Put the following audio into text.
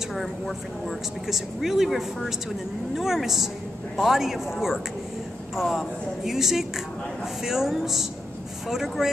Term orphan works because it really refers to an enormous body of work, music, films, photographs.